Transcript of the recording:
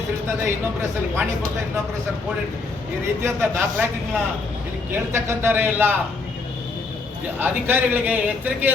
ಇರ್ತದೆ, ಇನ್ನೊಬ್ಬರ ಹೆಸರು ಪಾಣಿ ಕೊಡ್ತಾರೆ, ಇನ್ನೊಬ್ಬರ ಹೆಸರು ಕೋಡಿ ಇರ್ತದೆ. ಈ ರೀತಿಯಂಥ ದಾಖಲಾತಿಗಳನ್ನ ಇಲ್ಲಿ ಕೇಳ್ತಕ್ಕಂಥವರೇ ಇಲ್ಲ. ಅಧಿಕಾರಿಗಳಿಗೆ ಎಚ್ಚರಿಕೆ.